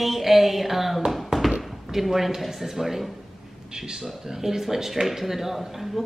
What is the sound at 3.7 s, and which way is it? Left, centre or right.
Speech, right.